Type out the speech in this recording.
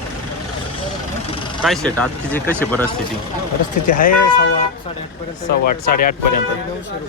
काय शेट, आज तिची कशी परिस्थिती? परिस्थिती आहे 8.25, 8.5 पर्यंत. 8.25, 8.5 पर्यंत. 900.